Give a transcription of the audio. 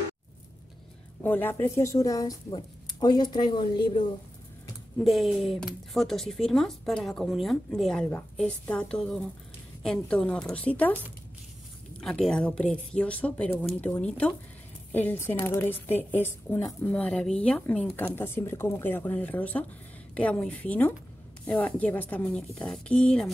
Hola, preciosuras. Bueno, hoy os traigo el libro de fotos y firmas para la comunión de Alba. Está todo en tonos rositas. Ha quedado precioso, pero bonito, bonito. El cenador este es una maravilla. Me encanta siempre cómo queda con el rosa. Queda muy fino. Lleva esta muñequita de aquí, la